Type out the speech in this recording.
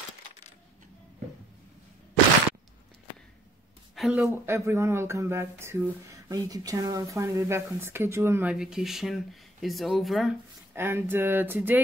Hello everyone, welcome back to my YouTube channel. I'm finally back on schedule. My vacation is over, and today